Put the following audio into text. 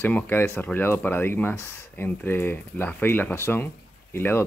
Conocemos que ha desarrollado paradigmas entre la fe y la razón y le ha